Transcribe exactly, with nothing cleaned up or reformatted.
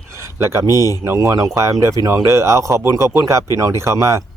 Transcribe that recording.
แล้วก็มีน้องงัวน้องควายเด้อพี่น้องเด้อเอาขอบคุญขอบคุณครับพี่น้องที่เข้ามา